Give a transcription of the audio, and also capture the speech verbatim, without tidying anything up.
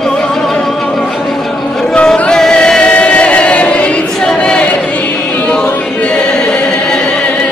რომელიც მეტი მოვიდე.